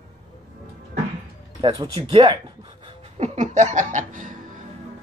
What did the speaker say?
That's what you get.